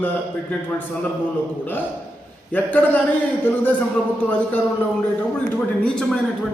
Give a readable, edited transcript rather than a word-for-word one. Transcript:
పెట్టినటువంటి సందర్భంలో కూడా ఎక్కడ కానీ తెలుగుదేశం ప్రభుత్వం అధికారంలో ఉండేటప్పుడు ఇటువంటి నీచమైనటువంటి.